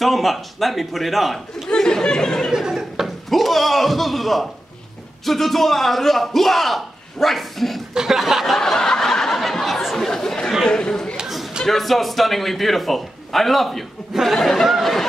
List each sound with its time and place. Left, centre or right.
0.0 s a man's voice: centre
1.7 s chatter: centre
2.5 s a sound: centre
3.3 s a man's voice: centre
7.9 s chuckle: centre
8.5 s a sound: centre
10.0 s chatter: centre
10.7 s speech: centre
11.6 s a man's voice: centre